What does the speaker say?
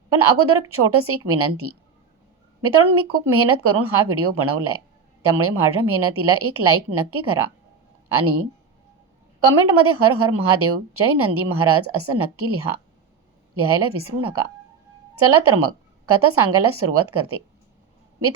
पण अगोदर एक छोटंसं एक विनंती. मित्रांनो, मी खूप मेहनत करून हा व्हिडिओ बनवला आहे, त्यामुळे माझ्या मेहनतीला एक लाईक नक्की करा आणि कमेंटमध्ये हर हर महादेव, जय नंदी महाराज असं नक्की लिहा. लिहायला विसरू नका. चला तर मग कथा सांगायला सुरुवात करते.